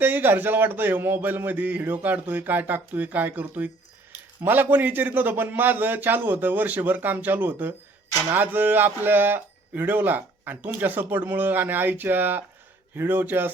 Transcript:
घरच्याला वाटतं हे मोबाईलमध्ये व्हिडिओ काढतोय, काय टाकतोय, काय करतोय. मला कोणी विचारित नव्हतं, पण माझं चालू होतं, वर्षभर काम चालू होतं. पण आज आपल्या व्हिडिओला आणि तुमच्या सपोर्टमुळं आणि आईच्या व्हिडिओच्या.